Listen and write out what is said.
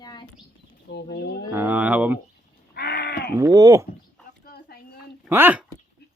โอ้โห ครับผม โอ้ ล็อกเกอร์ใส่เงิน ฮะ